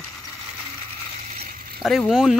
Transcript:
अरे वो।